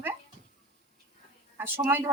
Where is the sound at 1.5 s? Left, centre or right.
Centre.